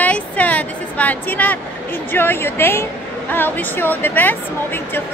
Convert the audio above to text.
Guys, this is Valentina. Enjoy your day. Wish you all the best. Moving to